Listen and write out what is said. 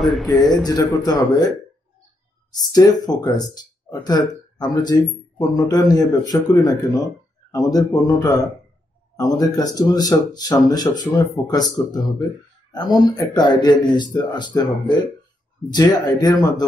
আমাদেরকে যেটা করতে হবে, স্টে ফোকাসড, অর্থাৎ আমরা যেই পণ্যটা নিয়ে ব্যবসা করি না কেন, আমাদের পণ্যটা আমাদের কাস্টমারের সামনে সবসময় ফোকাস করতে হবে। এমন একটা আইডিয়া নিয়ে আসতে হবে যে আইডিয়ার মাধ্যমে।